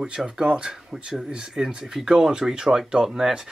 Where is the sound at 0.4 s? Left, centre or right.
Right.